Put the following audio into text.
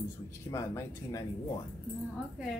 Which came out in 1991. Okay.